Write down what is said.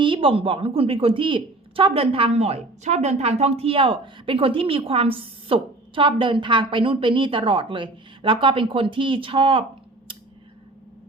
นี้บ่งบอกนะคุณเป็นคนที่ชอบเดินทางบ่อย ชอบเดินทางท่องเที่ยว เป็นคนที่มีความสุข ชอบเดินทางไปนู่นไปนี่ตลอดเลย แล้วก็เป็นคนที่ชอบ